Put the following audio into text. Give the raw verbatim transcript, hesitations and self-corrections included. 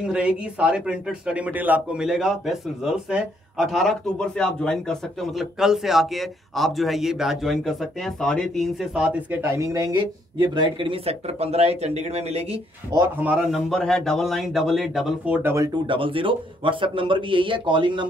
रहेगी, सारे printed study material आपको मिलेगा, बेस्ट रिजल्ट्स हैं। अठारह अक्टूबर से आप ज्वाइन कर सकते हो, मतलब कल से आके आप जो है ये बैच ज्वाइन कर सकते हैं। साढ़े तीन से सात इसके टाइमिंग रहेंगे। ये bright academy sector पंद्रह है, चंडीगढ़ में मिलेगी। और हमारा नंबर है double nine double eight double four double two double zero. WhatsApp number भी यही है, कॉलिंग नंबर।